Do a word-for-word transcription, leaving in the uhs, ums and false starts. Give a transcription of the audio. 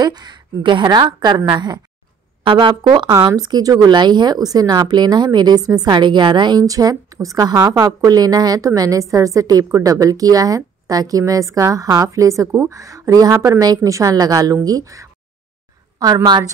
गहरा करना है। अब आपको आर्म्स की जो गोलाई है उसे नाप लेना है। मेरे इसमें साढ़े ग्यारह इंच है, उसका हाफ आपको लेना है। तो मैंने इस तरह से टेप को डबल किया है ताकि मैं इसका हाफ ले सकूं और यहाँ पर मैं एक निशान लगा लूँगी और मार्जिन।